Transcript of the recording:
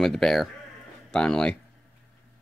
With the bear. Finally.